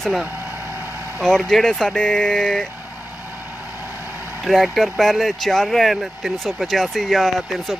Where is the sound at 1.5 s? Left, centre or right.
Centre.